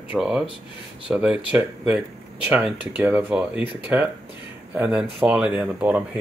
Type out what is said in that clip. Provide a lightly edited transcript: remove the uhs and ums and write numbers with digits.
Drives. So they're chained together via EtherCAT. And then finally down the bottom here,